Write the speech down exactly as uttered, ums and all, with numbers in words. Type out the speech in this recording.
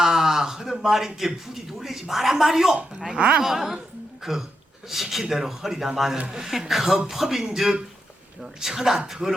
하는 말인께 부디 놀래지 마란 말이오. 아. 그 시킨 대로 허리다마는 그 법인즉 천하 더러.